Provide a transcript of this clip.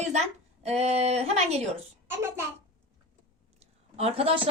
O yüzden hemen geliyoruz. Evet. Arkadaşlar.